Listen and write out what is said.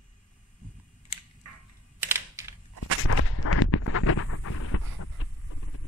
(no speech)